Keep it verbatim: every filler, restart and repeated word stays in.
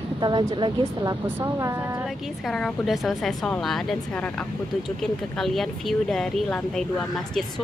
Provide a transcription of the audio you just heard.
Kita lanjut lagi setelah aku sholat. Lanjut lagi, sekarang aku udah selesai sholat dan sekarang aku tunjukin ke kalian view dari lantai dua Masjid.